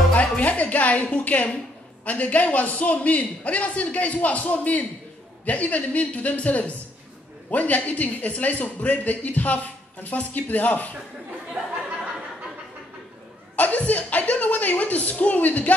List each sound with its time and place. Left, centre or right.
0.4 s a woman's voice: left
13.6 s speech: left